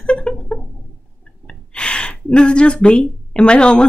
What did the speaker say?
This is just me. Am I the only one